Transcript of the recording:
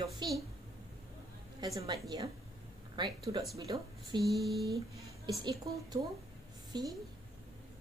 Your fi has a mad here, right? Two dots below. Fi is equal to fi.